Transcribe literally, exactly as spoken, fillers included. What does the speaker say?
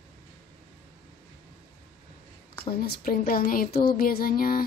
Soalnya springtailnya itu biasanya.